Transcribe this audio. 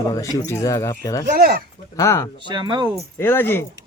बघा शेवटी जागा आपल्याला. हा. श्यामाऊ. ए राजी.